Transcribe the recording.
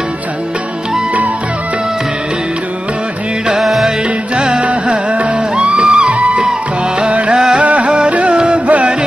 मेरो हिँडाइ जहाँ काँडाहरू।